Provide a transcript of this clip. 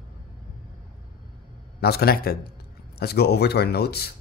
Now it's connected. Let's go over to our notes.